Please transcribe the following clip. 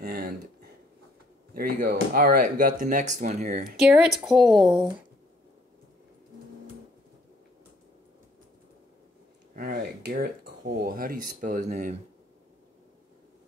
And there you go. All right, we got the next one here. Gerrit Cole. All right, Gerrit Cole. How do you spell his name?